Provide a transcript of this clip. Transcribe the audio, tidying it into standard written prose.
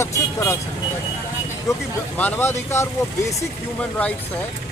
सुरक्षित करा सकते हैं, क्योंकि मानवाधिकार वो basic human rights है।